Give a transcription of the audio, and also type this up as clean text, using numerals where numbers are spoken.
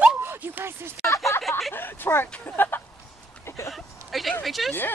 You guys are so twerk. Are you taking pictures? Yeah.